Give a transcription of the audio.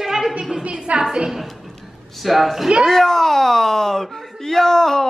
How do you think he's being sassy? Sassy. Yes. Yo! Yo!